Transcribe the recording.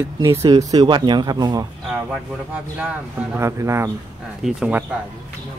นี่ชื่อวัดหยังครับหลวงพ่อ วัดบุรพาภิราม วัดบุรพาภิราม ที่จังหวัด ป่าอยู่ที่